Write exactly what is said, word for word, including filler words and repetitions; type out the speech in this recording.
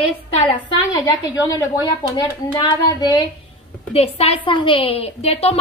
Esta lasaña, ya que yo no le voy a poner nada de, de salsas de, de tomate.